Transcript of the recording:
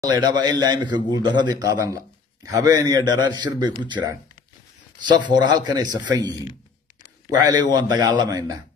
Laydhaaba in laa imika guuldaradii qaadan la habeen iyo dharaar shir bay ku jiraan. Saf hore halkanay safan yihiin. Waxay leeyihin waan dagaalamaynaa.